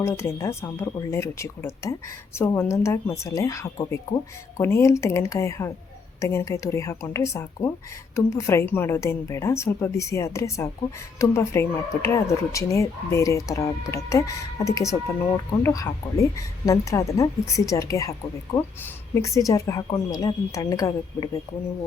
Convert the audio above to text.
ಹಾಕೊಳ್ಳೋದ್ರಿಂದ ಸಾಂಬಾರು ಒಳ್ಳೆ ರುಚಿ ಕೊಡುತ್ತೆ. ಸೊ ಒಂದೊಂದಾಗಿ ಮಸಾಲೆ ಹಾಕ್ಕೋಬೇಕು. ಕೊನೆಯಲ್ಲಿ ತೆಂಗಿನಕಾಯಿ ತುರಿ ಹಾಕ್ಕೊಂಡ್ರೆ ಸಾಕು. ತುಂಬ ಫ್ರೈ ಮಾಡೋದೇನು ಬೇಡ, ಸ್ವಲ್ಪ ಬಿಸಿ ಆದರೆ ಸಾಕು. ತುಂಬ ಫ್ರೈ ಮಾಡಿಬಿಟ್ರೆ ಅದು ರುಚಿನೇ ಬೇರೆ ಥರ ಆಗಿಬಿಡುತ್ತೆ. ಅದಕ್ಕೆ ಸ್ವಲ್ಪ ನೋಡಿಕೊಂಡು ಹಾಕ್ಕೊಳ್ಳಿ. ನಂತರ ಅದನ್ನು ಮಿಕ್ಸಿ ಜಾರ್ಗೆ ಹಾಕ್ಕೋಬೇಕು. ಮಿಕ್ಸಿ ಜಾರ್ಗೆ ಹಾಕ್ಕೊಂಡ್ಮೇಲೆ ಅದನ್ನು ತಣ್ಣಗಾಗಕ್ಕೆ ಬಿಡಬೇಕು. ನೀವು.